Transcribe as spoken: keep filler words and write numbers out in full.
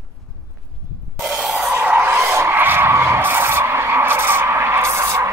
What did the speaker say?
(no speech)